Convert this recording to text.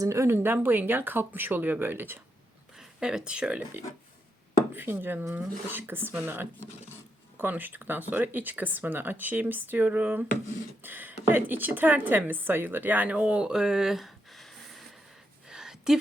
Önünden bu engel kalkmış oluyor böylece. Evet, şöyle bir fincanın dış kısmını konuştuktan sonra iç kısmını açayım istiyorum. Evet, içi tertemiz sayılır. Yani o dip